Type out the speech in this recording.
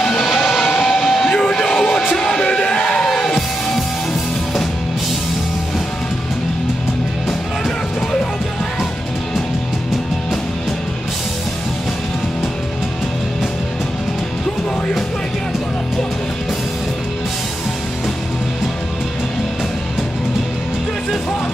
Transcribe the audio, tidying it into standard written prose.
You know what time it is! And there's no longer. Come on, you fake ass motherfucker! This is hard.